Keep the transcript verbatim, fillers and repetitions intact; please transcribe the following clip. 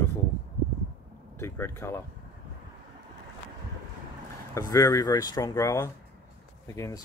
Beautiful deep red colour. A very, very strong grower. Again, this